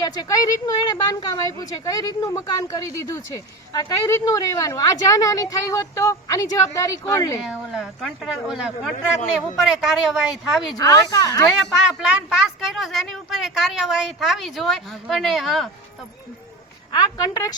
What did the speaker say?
છે. કઈ રીતનું એણે બાંધકામ આપ્યું છે? કઈ રીતનું મકાન કરી દીધું છે? આ કઈ રીતનું રહેવાનું? આ જાનહાની થઈ હોત તો આની જવાબદારી કોણ લે? અને ઓલા કોન્ટ્રાક્ટ ને ઉપર કાર્યવાહી થવી જોઈએ. જે પ્લાન પાસ કર્યો છે એની ઉપર કાર્યવાહી થવી જોઈએ. અને હા, તો આ કોન્ટ્રાક્ટ.